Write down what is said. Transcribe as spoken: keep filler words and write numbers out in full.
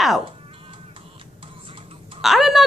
Out. I didn't know.